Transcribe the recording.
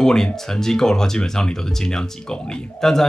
如果你成绩够的话，基本上你都是尽量几公里。但在